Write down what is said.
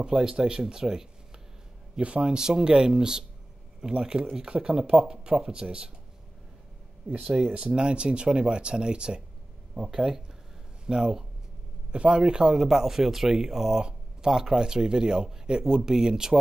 PlayStation 3, you find some games, like you click on the properties, you see it's a 1920 by 1080. Okay, now if I recorded a Battlefield 3 or Far Cry 3 video, it would be in